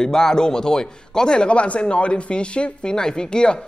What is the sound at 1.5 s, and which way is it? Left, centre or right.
Speech, left.